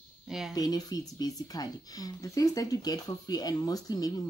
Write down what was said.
benefits, basically. The things that you get for free, and mostly maybe.